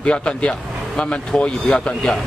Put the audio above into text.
不要断掉，慢慢拖移，不要断掉。